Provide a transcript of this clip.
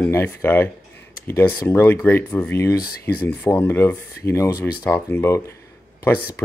Knife Guy. He does some really great reviews. He's informative. He knows what he's talking about. Plus, he's